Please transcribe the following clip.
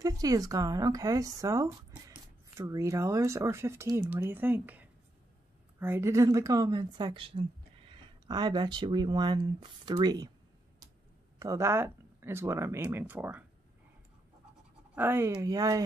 50 is gone. Okay, so $3 or 15. What do you think? Write it in the comment section. I bet you we won 3. So that is what I'm aiming for. Ay, ay, ay.